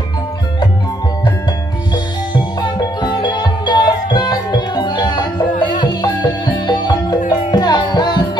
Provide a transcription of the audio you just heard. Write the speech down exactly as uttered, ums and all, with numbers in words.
Dalan.